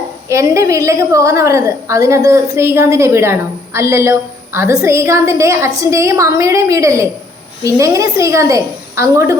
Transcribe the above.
എന്റെ വീട്ടിലേക്ക് പോകാന്നാ പറഞ്ഞത്. അതിനത് ശ്രീകാന്തിന്റെ വീടാണോ? അല്ലല്ലോ, അത് ശ്രീകാന്തിന്റെ അച്ഛന്റെയും അമ്മയുടെയും വീടല്ലേ. പിന്നെ എങ്ങനെ ശ്രീകാന്തേ അങ്ങോട്ട്?